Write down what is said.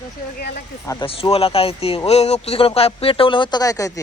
आता शोला काय ते, ओय, तिकडे काय पेटवलं होतं काय काय ते.